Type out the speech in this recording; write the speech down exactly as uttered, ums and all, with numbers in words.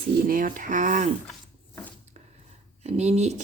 สี่แนวทาง อันนี้นี่